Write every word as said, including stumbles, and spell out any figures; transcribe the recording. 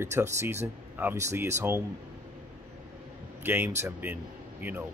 Tough season. Obviously, his home games have been, you know,